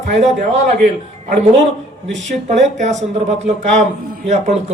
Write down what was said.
फायदा द्यावा लागेल आणि म्हणून निश्चितपणे त्या संदर्भातलं काम हे आपण.